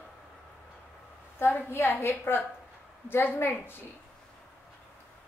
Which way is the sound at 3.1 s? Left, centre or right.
Left.